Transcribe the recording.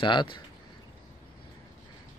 Saat.